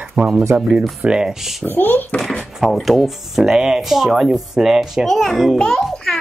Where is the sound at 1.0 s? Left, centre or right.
Centre.